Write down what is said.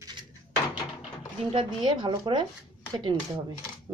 ডিমটা দিয়ে ভালো করে ফেটে নিতে হবে।